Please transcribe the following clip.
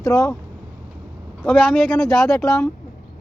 তবে আমি এখানে যা দেখলাম।